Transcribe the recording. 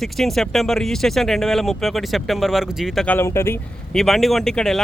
16 September registration, 2031 September వరకు జీవితకాలం ఉంటుంది. ఈ బండి కొంటే ఇక్కడ.